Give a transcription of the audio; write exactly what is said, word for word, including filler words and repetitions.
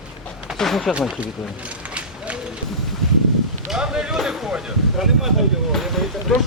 Це ж на территория. Там, де люди ходять.